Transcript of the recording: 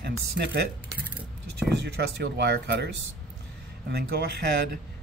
And snip it. Just use your trusty old wire cutters. And then go ahead.